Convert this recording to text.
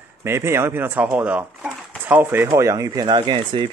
每一片洋芋片都超厚的哦，超肥厚洋芋片，来给你吃一。